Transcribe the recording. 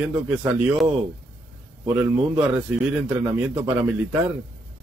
Que salió por el mundo a recibir entrenamiento paramilitar.